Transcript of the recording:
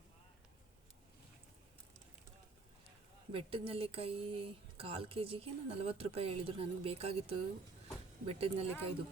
ಬೆಟ್ಟದ ನೆಲ್ಲಿಕಾಯಿ ಕಾಲು ಕೆಜಿಗೆ 40 ರೂಪಾಯಿ ಹೇಳಿದರು. ನನಗೆ ಬೇಕಾಗಿತ್ತು ಬೆಟ್ಟದ ನೆಲ್ಲಿಕಾಯಿ.